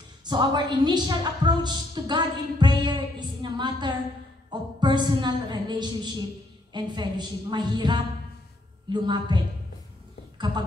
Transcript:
So our initial approach to God in prayer is in a matter of personal relationship and fellowship. Mahirap lumapit kapag